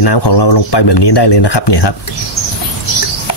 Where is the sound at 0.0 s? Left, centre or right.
Left.